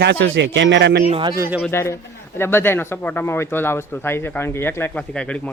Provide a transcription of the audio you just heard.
હાસું છે, કેમેરામેનનું હાસું છે વધારે. એટલે બધાનો સપોર્ટ આમાં હોય તો જ આ વસ્તુ થાય છે, કારણ કે એકલા એકલાથી કાંઈ ઘડીકમાં.